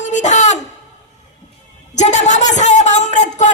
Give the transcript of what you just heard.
সংবিধান, যেটা বাবা সাহেব আম্বেদকর।